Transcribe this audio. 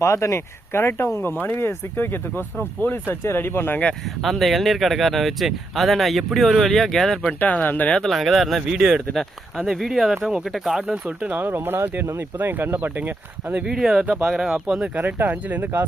பார்த்தனே கரெக்டாக உங்கள் மனைவியை சிக்க வைக்கிறதுக்கோசரம் போலீஸ் வச்சு ரெடி பண்ணாங்க அந்த இளநீர் கடைக்காரனை வச்சு. அதை நான் எப்படி ஒரு வழியாக கேதர் பண்ணிட்டேன். அந்த நேரத்தில் அங்கே தான் இருந்தேன், வீடியோ எடுத்துட்டேன். அந்த வீடியோ அதை உங்ககிட்ட காட்டணும்னு சொல்லிட்டு நானும் ரொம்ப நாள் தேடினு இப்போ தான் என் கண்ணில் பட்டேங்க. அந்த வீடியோ அதை தான் பார்க்குறாங்க. அப்போ வந்து கரெக்டாக 5லேருந்து காசு.